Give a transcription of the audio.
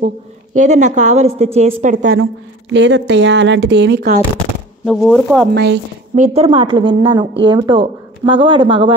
ఏదన్నా కావలిస్తే చేసి పెడతాను. లేదత్తయ్య, అలాంటిది ఏమీ కాదు. నువ్వు ఊరుకో అమ్మాయి, మీ ఇద్దరు మాటలు విన్నాను. ఏమిటో మగవాడు మగవాడు.